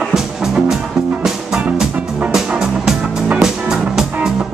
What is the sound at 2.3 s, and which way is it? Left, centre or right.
Music, centre.